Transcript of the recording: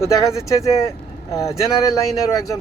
তো দেখা যাচ্ছে যে জেনারেল লাইনেরও একজন।